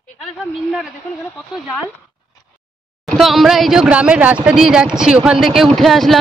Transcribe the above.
এখানে সব মিন ধরে, দেখুন এখানে কত জাল। তো আমরা এই যে গ্রামের রাস্তা দিয়ে যাচ্ছি, ওখান থেকে উঠে আসলাম।